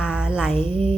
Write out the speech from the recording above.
ไหล